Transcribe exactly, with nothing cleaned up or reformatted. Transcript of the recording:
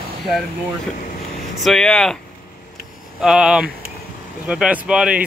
Added more. So yeah, um, this is my best buddy.